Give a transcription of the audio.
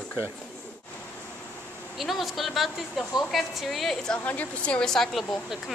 Okay. You know what's cool about this? The whole cafeteria is 100% recyclable. Look, come